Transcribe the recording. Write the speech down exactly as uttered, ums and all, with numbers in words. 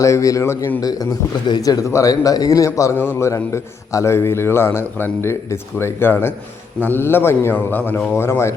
Alloy വീലുകളൊക്കെ ഉണ്ട് എന്ന് പ്രത്യേകിച്ച് എടുത്ത് പറയണ്ട, എങ്കിലും ഞാൻ പറഞ്ഞു എന്നുള്ളത് രണ്ട് അലോയ് വീലുകളാണ്. Front disk ബ്രേക്കാണ്. നല്ല ഭംഗിയുള്ള മനോഹരമായിട്ടുള്ള.